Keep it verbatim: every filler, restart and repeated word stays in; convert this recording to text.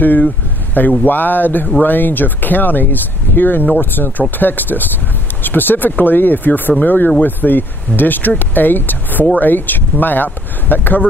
To a wide range of counties here in north central Texas. Specifically, if you're familiar with the District eight four H map, that covers